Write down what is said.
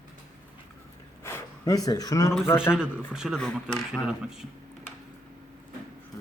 Neyse şunu Bunu bir zaten fırçayla da almak lazım şeyler atmak için.